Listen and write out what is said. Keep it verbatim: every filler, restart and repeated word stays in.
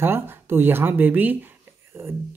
था, तो यहाँ पे भी।